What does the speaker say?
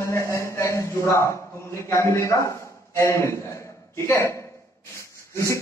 मैंने n times जोड़ा तो मुझे क्या मिलेगा, n मिल जाएगा, ठीक है। इसी।